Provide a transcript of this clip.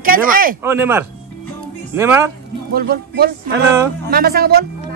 ओ Neymar, Neymar. बोल बोल बोल। हेलो। मामासँग बोल।